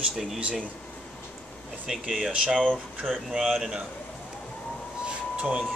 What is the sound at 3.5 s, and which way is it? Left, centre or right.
Speech, centre.